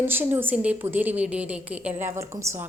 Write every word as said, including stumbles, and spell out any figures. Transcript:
Pension ന്യൂസിന്റെ പുതിയൊരു വീഡിയോയിലേക്ക് എല്ലാവർക്കും സ്വാഗതം.